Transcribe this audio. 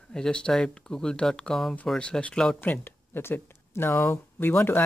I just typed google.com/cloudprint. That's it. Now we want to